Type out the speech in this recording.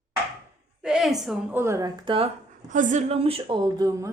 Ve en son olarak da hazırlamış olduğumuz